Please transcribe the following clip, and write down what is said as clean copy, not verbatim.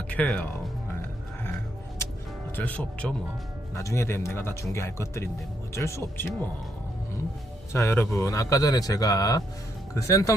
막혀요. 아유, 어쩔 수 없죠 뭐. 나중에 되면 내가 다 중계할 것들인데 뭐 어쩔 수 없지 뭐. 응? 자, 여러분, 아까 전에 제가 그 센텀.